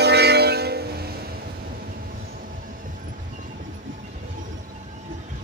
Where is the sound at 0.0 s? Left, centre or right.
Right.